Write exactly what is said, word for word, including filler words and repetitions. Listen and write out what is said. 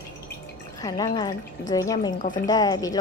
Khả năng là dưới nhà mình có vấn đề bị.